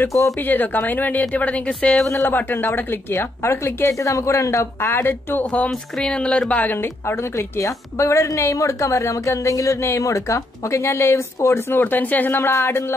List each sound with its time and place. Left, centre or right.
0.4 s speech: left
1.3 s a woman's voice: left
2.2 s a woman's voice: left
4.7 s speech: left
5.4 s a woman's voice: left
6.5 s speech: left
6.8 s a woman's voice: left
11.7 s speech: left
12.4 s a woman's voice: left